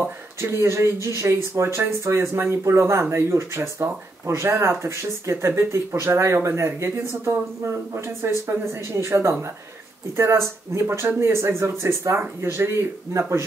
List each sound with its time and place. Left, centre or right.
0.0 s speech: right